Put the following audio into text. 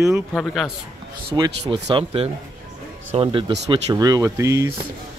Probably got switched with something. Someone did the switcheroo with these.